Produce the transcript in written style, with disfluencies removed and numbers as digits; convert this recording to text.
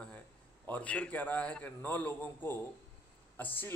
है, और फिर कह रहा है कि 9 लोगों को 80।